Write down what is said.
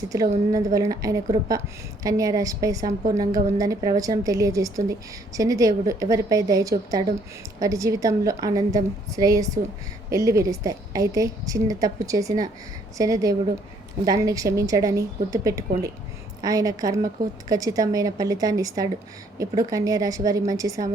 స్థితిలో ఉన్నందువలన ఆయన కృప కన్యారాశిపై సంపూర్ణంగా ఉందని ప్రవచనం తెలియజేస్తుంది. శనిదేవుడు ఎవరిపై దయ చూపుతాడో వారి జీవితంలో ఆనందం, శ్రేయస్సు వెల్లివిరుస్తాయి. అయితే చిన్న తప్పు చేసిన శనిదేవుడు దానిని క్షమించడని గుర్తుపెట్టుకోండి. ఆయన కర్మకు ఖచ్చితమైన ఫలితాన్ని ఇస్తాడు. ఇప్పుడు కన్యారాశి వారి మంచి.